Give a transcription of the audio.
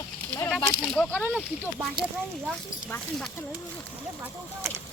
ફટાફટ ધંધો કરો ને, કીધો બાસે થાય. બાસન બાસન લઈ લો, મને બાસન ઉઠાવો.